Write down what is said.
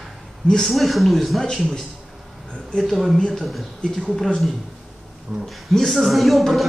Неслыханную значимость этого метода, этих упражнений. Не сознаем, потому